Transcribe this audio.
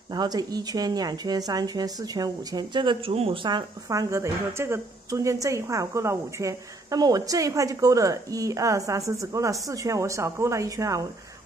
然后这1圈、2圈、3圈、4圈、5圈，这个祖母山方格等于说这个中间这一块我勾了5圈，那么我这一块就勾了1、2、3、4，只勾了4圈，我少勾了1圈啊。